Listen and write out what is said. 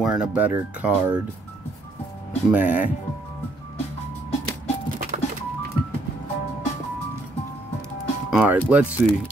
Weren't a better card. Meh. Alright, let's see.